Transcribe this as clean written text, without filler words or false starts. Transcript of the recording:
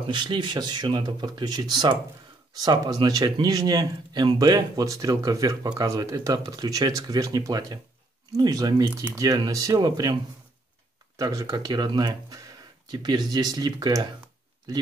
Шлейф. Сейчас еще надо подключить SUB. SUB означает нижняя, MB, вот стрелка вверх показывает, это подключается к верхней плате. Ну и заметьте, идеально села прям, так же как и родная. Теперь здесь липкая.